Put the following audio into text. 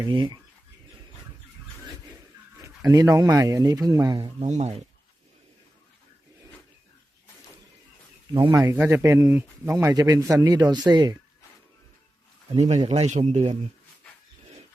อย่างนี้ อันนี้น้องใหม่ อันนี้เพิ่งมาน้องใหม่ น้องใหม่ก็จะเป็นน้องใหม่จะเป็นซันนี่ดอนเซ่ อันนี้มาจากไร่ชมเดือน